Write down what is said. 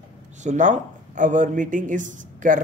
So now our meeting is correct.